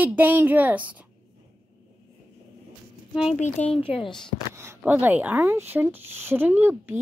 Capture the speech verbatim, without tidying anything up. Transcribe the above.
Dangerous. Might be dangerous. But like, aren't shouldn't shouldn't you be?